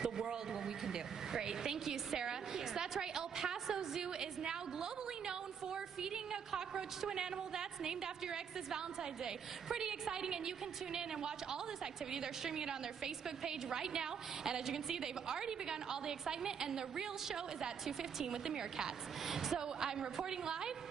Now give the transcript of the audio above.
The world what we can do. Great. Thank you, Sarah. Thank you. So that's right. El Paso Zoo is now globally known for feeding a cockroach to an animal that's named after your ex this Valentine's Day. Pretty exciting, and you can tune in and watch all this activity. They're streaming it on their Facebook page right now, and as you can see, they've already begun all the excitement, and the real show is at 2:15 with the Meerkats. So I'm reporting live.